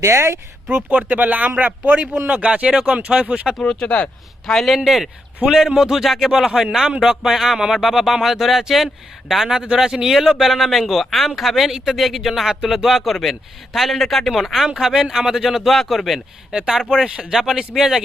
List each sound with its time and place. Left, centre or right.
0.0 s speech: right
0.9 s speech: right
3.7 s speech: left
4.4 s speech: centre
4.8 s speech: centre